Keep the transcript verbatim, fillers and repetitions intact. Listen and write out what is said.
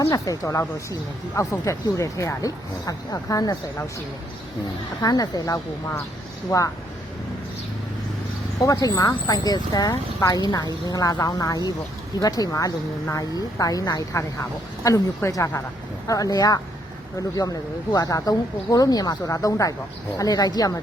နှစ်ဆယ်ကျော်လောက်တော့ရှိနေဒီအောက်ဆုံးထက်ပြိုတဲ့ထဲကလေအခန်းနှစ်ဆယ်လောက်ရှိနေ อืม အခန်းနှစ်ဆယ်လောက်ကိုမှသူကဟိုဘက်ထိပ်မှာဆိုင်ကယ်စတန်တာရေးနာရေးမင်္ဂလာဆောင်နာရေးပေါ့။ဒီဘက်ထိပ်မှာအဲ့လိုမျိုးနာရေးတာရေးနာရေးထားတဲ့ဟာပေါ့။အဲ့လိုမျိုးခွဲခြားထားတာ။အဲ့တော့အလေကဘယ်လိုပြောမလဲဆိုအခုကဒါသုံးကိုတို့မြင်မှာဆိုတာသုံးတိုက်ပေါ့။အလေတိုက်ကြီးကမ